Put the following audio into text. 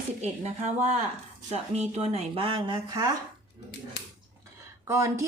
11 นะคะว่าจะมีตัวไหนบ้างนะคะ ก่อนที่